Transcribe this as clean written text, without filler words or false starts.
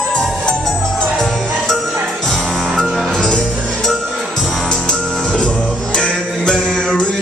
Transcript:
Love and marriage.